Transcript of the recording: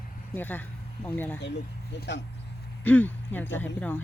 นี่ค่ะมองเนี่ยล่ะ ใจลุกได้ตั้ง เนี่ยจะให้พี่น้อง